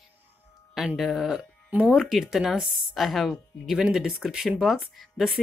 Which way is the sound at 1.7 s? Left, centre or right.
Right.